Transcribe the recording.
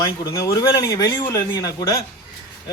வாங்கி கொடுங்க. ஒருவேளை நீங்கள் வெளியூரில் இருந்தீங்கன்னா கூட.